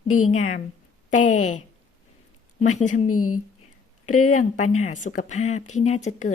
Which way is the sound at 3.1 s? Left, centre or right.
Left.